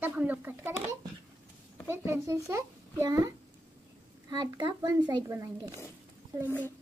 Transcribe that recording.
तब हम लोग कट करेंगे। फिर पेंसिल से यहाँ हार्ट का वन साइड बनाएंगे, लेंगे।